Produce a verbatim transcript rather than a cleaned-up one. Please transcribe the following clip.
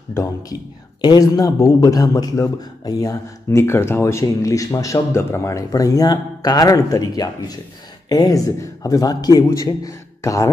Donkey. એઝના બહુ બધા મતલબ અહીંયા નીકળતા હોય છે ઇંગ્લિશમાં શબ્દ પ્રમાણે, પણ અહીંયા કારણ તરીકે આપ્યું છે એઝ. હવે વાક્ય એવું છે, કારણ.